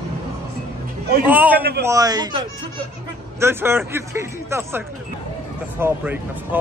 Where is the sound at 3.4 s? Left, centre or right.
Centre.